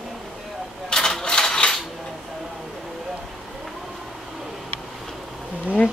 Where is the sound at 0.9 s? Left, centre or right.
Left.